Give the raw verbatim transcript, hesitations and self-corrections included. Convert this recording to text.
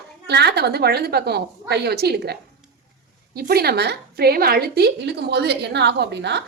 கிளாத்தை வந்து வலது பக்கம் கையை வச்சு இழுக்கிறேன். இப்படி நம்ம ஃப்ரேமை அழுத்தி இழுக்கும் போது என்ன ஆகும் அப்படின்னா,